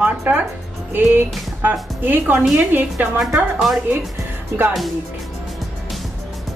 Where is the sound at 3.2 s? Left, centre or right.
Centre.